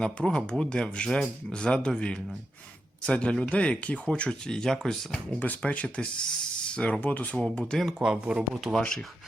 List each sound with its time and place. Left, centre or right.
0.0 s speech: centre
5.4 s speech: left
7.3 s speech: centre
8.0 s speech: centre
8.8 s speech: centre